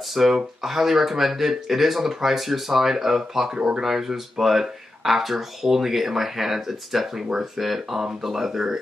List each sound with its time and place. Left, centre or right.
0.1 s speech: centre
3.5 s speech: right
3.8 s speech: centre